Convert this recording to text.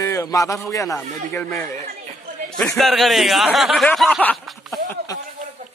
Murder हो गया ना मेडिकल में। बिस्तर करेगा।